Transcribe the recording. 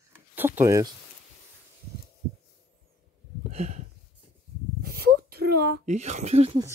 Co to jest? Futro. Ja pierniczę.